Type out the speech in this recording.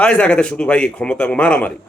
জায়গাতে শুধু ভাই ক্ষমতা এবং মারামারি।